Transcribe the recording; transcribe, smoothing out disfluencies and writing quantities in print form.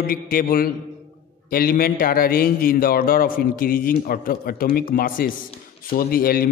Periodic table, elements are arranged in the order of increasing atomic masses, so the